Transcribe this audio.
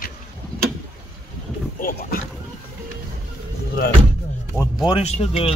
Опа. Здравје. Од Бориште.